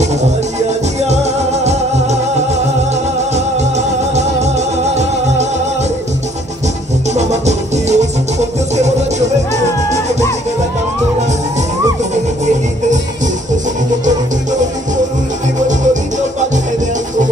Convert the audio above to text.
Ay, ay, ay. Mamá, por Dios, que borracho vengo, que me diga la tambora, que no toque el angelito, después el niño perdido y por último el torito pa' que vean cómo.